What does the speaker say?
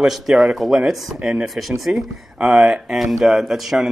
Theoretical limits in efficiency, and that's shown in